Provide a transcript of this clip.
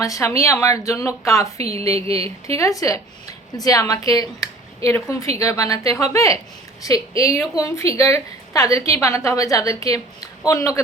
আমার স্বামী আমার জন্য কাফি লেগে, ঠিক আছে, যে আমাকে এরকম ফিগার বানাতে হবে, সে এইরকম ফিগার তাদেরকেই বানাতে হবে যাদেরকে অন্যকে।